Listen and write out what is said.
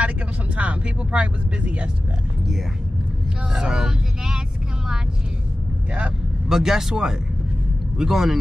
Gotta give them some time. People probably was busy yesterday. Yeah. So moms and dads can watch it. Yep. But guess what? We're going to